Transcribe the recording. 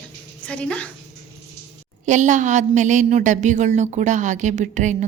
ಸರಿನಾ? ಎಲ್ಲ ಆದಮೇಲೆ ಇನ್ನು ಡಬ್ಬಿಗಳನ್ನೂ ಕೂಡ ಹಾಗೆ ಬಿಟ್ಟರೆ ಇನ್ನು.